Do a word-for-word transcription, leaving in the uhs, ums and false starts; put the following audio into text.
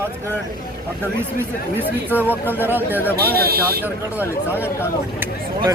पाच कट आता वीस वीस वीस वीस वक्कल जरा त्याच्या बाहेर चार चार कट झाले, सांगा काय.